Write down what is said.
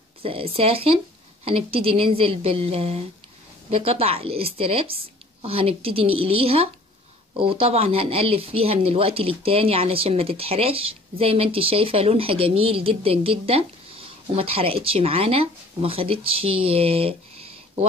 ساخن. هنبتدي ننزل بقطع ال strips وهنبتدي نقليها، وطبعا هنقلب فيها من الوقت للتاني علشان ما تتحرقش. زي ما انت شايفة لونها جميل جدا جدا وما اتحرقتش معانا وما خدتش.